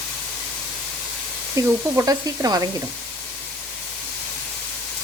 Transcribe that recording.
சீக்கிரம் உப்பு போட்டால் சீக்கிரம் வதங்கிடும்.